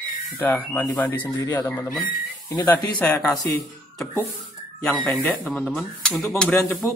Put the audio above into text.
Sudah mandi-mandi sendiri ya teman-teman. Ini tadi saya kasih cepuk yang pendek teman-teman. Untuk pemberian cepuk